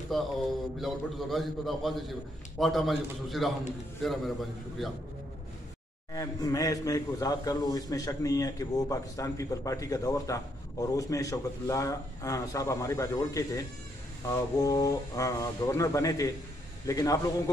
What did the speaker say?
او بلاول بھټو زرداري ته دا خواست دی چې فاټا باندې خصوصي رحم وکړي۔ ډېره مهرباني، شکریہ۔ میں اس میں ایک وضاحت کر لوں، اس میں شک نہیں ہے کہ وہ پاکستان پیپل پارٹی کا دور تھا، اور اس میں شوکت اللہ صاحب ہمارے باجوڑ کے تھے، وہ گورنر بنے تھے، لیکن آپ لوگوں کو۔